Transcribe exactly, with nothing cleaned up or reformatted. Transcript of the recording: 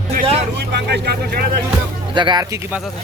জায়গায় আর কি কি মাছ আছে?